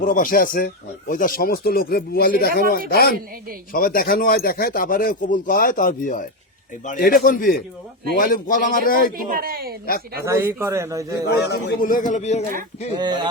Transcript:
প্রবাসে আছে, ওইটা সমস্ত লোকরে মোবাইলে দেখানো হয়, দাঁড়ান, সবাই দেখানো হয়, দেখায়, তারপরে কবুল করা হয়, তার বিয়ে হয়। এটা কোন বিয়ে? মোবাইলে কল আমার এই এক আচ্ছা, এই করেন ওই যে কবুল হয়ে গেল, বিয়ে হয়ে গেল। কি?